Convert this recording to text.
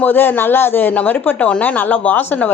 போது நல்லா அது வறுப்பட்ட உடனே நல்லா வாசனை.